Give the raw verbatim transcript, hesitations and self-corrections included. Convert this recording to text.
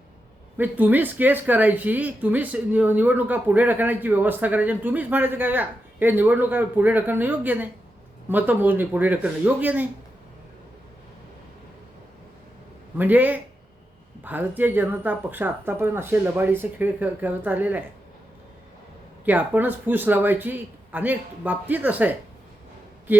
म्हणजे तुम्हीच केस करायची, तुम्हीच निवडणुका पुढे ढकलण्याची व्यवस्था करायची आणि तुम्हीच म्हणायचं काय हे निवडणुका पुढे ढकलणं योग्य नाही, मतमोजणी पुढे ढकलणं योग्य नाही. म्हणजे भारतीय जनता पक्ष आत्तापर्यंत असे लबाडीचे खेळ ख करत आलेला आहे की आपणच फूस लावायची. अनेक बाबतीत असं आहे की.